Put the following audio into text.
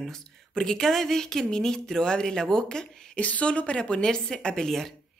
Porque cada vez que el ministro abre la boca es solo para ponerse a pelear.